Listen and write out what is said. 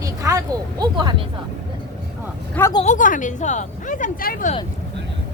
가고 오고 하면서 가고 오고 하면서 가장 짧은.